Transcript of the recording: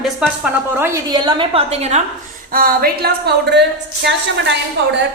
Dispatch பண்ண போகிறோம். இது எல்லாமே பார்த்தீங்கன்னா weight loss powder, calcium and iron powder.